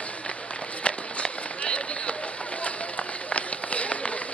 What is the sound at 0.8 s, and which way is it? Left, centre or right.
Run, left.